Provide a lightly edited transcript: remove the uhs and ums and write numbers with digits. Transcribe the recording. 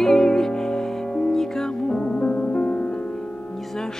Никому ни за